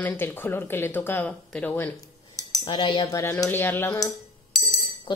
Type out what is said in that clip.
El color que le tocaba, pero bueno, ahora ya para no liarla más.